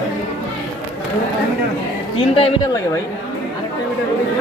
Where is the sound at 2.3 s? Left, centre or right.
Left.